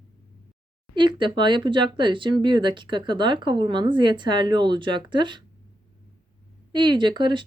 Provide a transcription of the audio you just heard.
İlk defa yapacaklar için 1 dakika kadar kavurmanız yeterli olacaktır. İyice karıştırın.